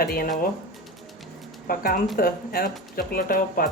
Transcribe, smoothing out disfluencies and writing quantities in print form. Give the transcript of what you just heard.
ছাড়িয়ে নেবো। পাকা আম তো, চকলাটাও।